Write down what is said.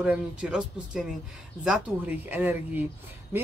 Či rozpustení zatúhlých energií.